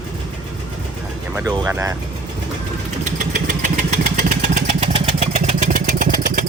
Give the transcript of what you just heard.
เดี๋ยวมาดูกันนะ